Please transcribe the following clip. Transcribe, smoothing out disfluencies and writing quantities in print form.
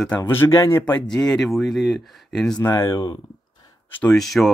Там, выжигание по дереву или, я не знаю, что еще.